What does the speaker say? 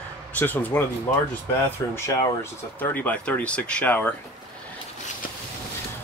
So this one's one of the largest bathroom showers. It's a 30 by 36 shower.